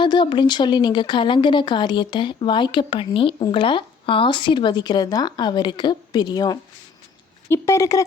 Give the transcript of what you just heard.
அது அப்படின்னு சொல்லி நீங்கள் கலங்கின காரியத்தை வாய்க்க பண்ணி உங்களை ஆசீர்வதிக்கிறது தான் அவருக்கு பிரியம். இப்போ இருக்கிற